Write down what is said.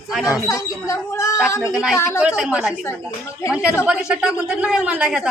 आल्यावर मी बघतो म्हणला. टाकलं का नाही ते कळतंय मला बी म्हणला. मग त्यानं बघितलं टाकून तर नाही म्हणला ह्याचा.